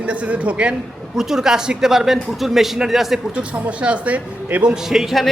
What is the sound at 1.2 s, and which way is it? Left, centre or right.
A woman's voice, centre.